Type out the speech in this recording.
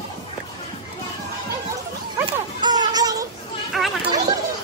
What's it? Oh, I got eyeliner.